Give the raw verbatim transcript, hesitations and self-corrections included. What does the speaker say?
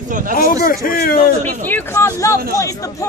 Over here. If you can't love, what is the point?